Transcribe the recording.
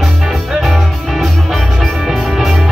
Hey.